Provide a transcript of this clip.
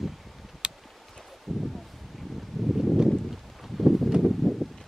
(no speech)